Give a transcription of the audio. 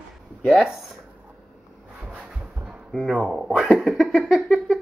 Yes? No.